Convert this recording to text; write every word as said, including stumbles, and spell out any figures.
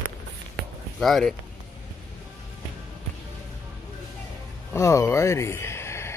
Got it. Alrighty.